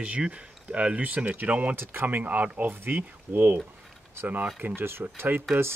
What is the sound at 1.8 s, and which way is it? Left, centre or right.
Speech, right.